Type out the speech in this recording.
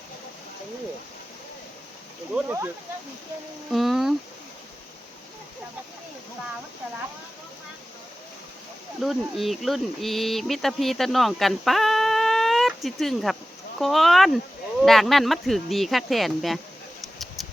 รุ่นอีก รุ่นอีก มีแต่พี่แต่น้องกัน ป๊าด จิถึงครับ คนด่างนั่นมาถืกดีคักแท้แหม